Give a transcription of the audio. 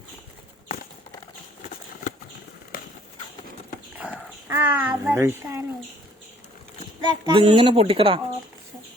ആ, വെക്കാനേ. ഇതിങ്ങനെ പൊട്ടിക്കടാ. ഓപ്ഷൻ.